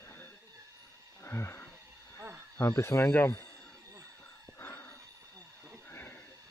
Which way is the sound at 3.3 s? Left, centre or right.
Left.